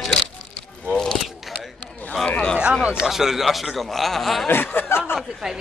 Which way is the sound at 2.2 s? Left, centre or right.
Centre.